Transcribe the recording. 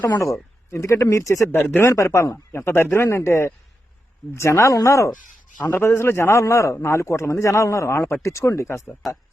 ఉండదు. ఎందుకంటే మీరు చేసే దరిద్రమైన పరిపాలన ఎంత దరిద్రమైందంటే, జనాలు ఉన్నారు ఆంధ్రప్రదేశ్లో, జనాలు ఉన్నారు, 4 కోట్ల మంది జనాలు ఉన్నారు, వాళ్ళు పట్టించుకోండి కాస్త.